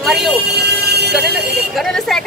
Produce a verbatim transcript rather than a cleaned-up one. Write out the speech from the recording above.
మరియు గనుల గనుల శాఖ.